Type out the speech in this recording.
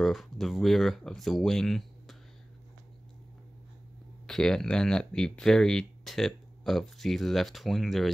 The rear of the wing. Okay, and then at the very tip of the left wing there